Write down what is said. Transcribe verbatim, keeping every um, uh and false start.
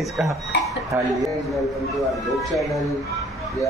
इसका। Welcome to our vlog channel. ये।